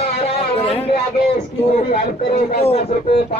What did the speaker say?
हैं तो उनको।